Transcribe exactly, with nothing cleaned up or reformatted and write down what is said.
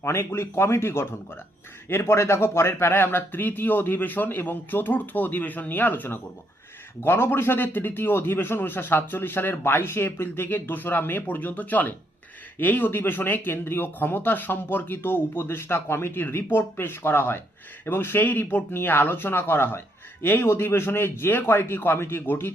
অনেকগুলি কমিটি গঠন করা। এরপরে দেখো, পরের প্যারায় আমরা তৃতীয় অধিবেশন এবং চতুর্থ অধিবেশন নিয়ে আলোচনা করব। গণপরিষদের তৃতীয় অধিবেশন উনিশশো সাতচল্লিশ সালের বাইশে এপ্রিল থেকে দোসরা মে পর্যন্ত চলে। এই অধিবেশনে কেন্দ্রীয় ক্ষমতা সম্পর্কিত উপদেষ্টা কমিটির রিপোর্ট পেশ করা হয় এবং সেই রিপোর্ট নিয়ে আলোচনা করা হয়। এই অধিবেশনে যে কয়টি কমিটি গঠিত।